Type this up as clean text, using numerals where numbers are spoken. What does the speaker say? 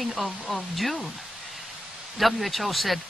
Of June, WHO said,